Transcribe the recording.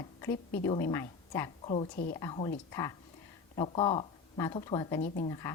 คลิปวิดีโอใหม่ๆ จาก Crochetaholic ค่ะ เราก็มาทบทวนกันนิดนึงนะคะ